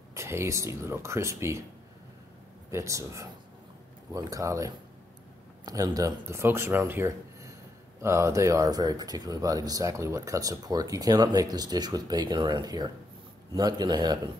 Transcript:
Tasty little crispy bits of guanciale. And the folks around here, they are very particular about exactly what cuts of pork. You cannot make this dish with bacon around here. Not going to happen.